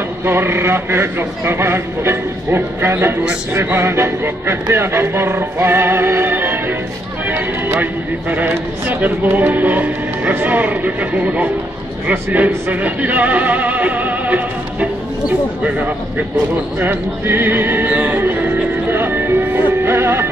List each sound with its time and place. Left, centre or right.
0.2 s a man's voice: right
16.8 s music: right